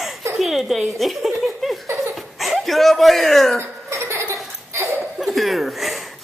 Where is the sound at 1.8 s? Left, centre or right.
Right.